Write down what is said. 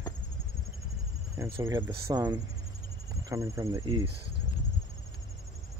And so we have the sun coming from the east.